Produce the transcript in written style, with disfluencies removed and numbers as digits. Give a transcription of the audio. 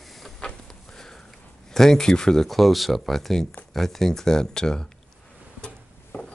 Thank you for the close-up. I think that.